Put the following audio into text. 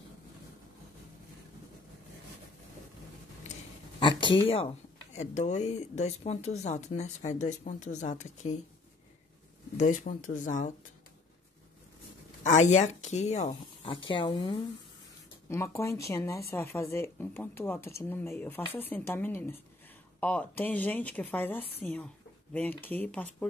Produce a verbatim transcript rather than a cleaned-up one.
Aqui, ó, é dois, dois pontos altos, né? Você faz dois pontos altos aqui, dois pontos altos. Aí, aqui, ó, aqui é um, uma correntinha, né? Você vai fazer um ponto alto aqui no meio. Eu faço assim, tá, meninas? Ó, tem gente que faz assim, ó. Vem aqui e passa por